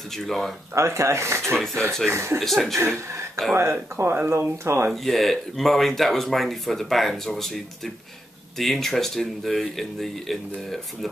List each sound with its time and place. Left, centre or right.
0.1 s speech: centre
0.7 s speech: right
2.4 s speech: centre
2.7 s speech: right
4.9 s speech: centre